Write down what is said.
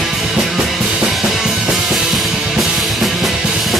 (no speech)